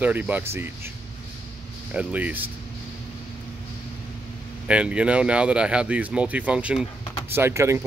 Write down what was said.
30 bucks each, at least. And you know, now that I have these multifunction side cutting